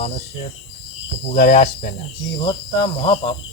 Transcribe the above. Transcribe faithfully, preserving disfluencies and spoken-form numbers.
মানুষের উপকারে আসবে না। জীব হত্যা মহাপাপ।